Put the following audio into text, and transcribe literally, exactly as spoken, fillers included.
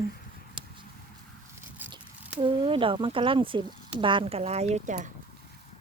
เออดอกมันกำลังสิบานกะลายอยู่จ้ะ